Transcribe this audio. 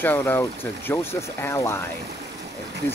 Shout out to Joseph Ally. His